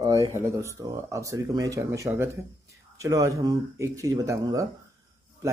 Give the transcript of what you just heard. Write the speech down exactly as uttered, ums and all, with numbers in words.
Hi hello दोस्तों, आप सभी को मेरे चैनल में स्वागत है। चलो आज हम एक चीज़ बताऊंगा।